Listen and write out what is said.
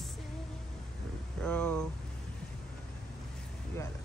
Here we go. You got a